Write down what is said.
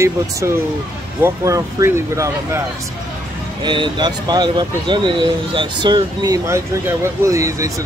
Able to walk around freely without a mask. And that's by the representatives that served me my drink at Wet Willie's. They said